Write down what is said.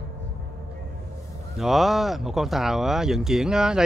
Đó, một con tàu vận chuyển đó. Đây.